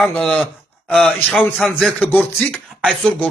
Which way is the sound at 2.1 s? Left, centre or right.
Left.